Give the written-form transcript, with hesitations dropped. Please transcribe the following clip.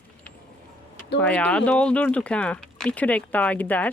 Bayağı Doydu mu? doldurduk ha. Bir kürek daha gider.